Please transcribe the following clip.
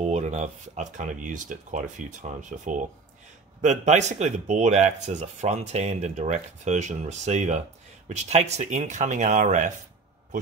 Board, and I've kind of used it quite a few times before. But basically the board acts as a front-end and direct conversion receiver, which takes the incoming RF,